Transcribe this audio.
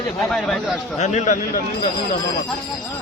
হ্যাঁ, নীলটা নীলটা নীলটা নীলটা মামা।